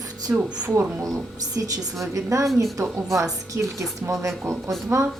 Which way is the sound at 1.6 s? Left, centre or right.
Right.